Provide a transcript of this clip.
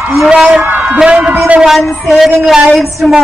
You are going to be the ones saving lives tomorrow.